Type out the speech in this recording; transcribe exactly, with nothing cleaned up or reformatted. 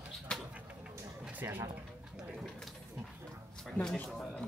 เสียครับ No.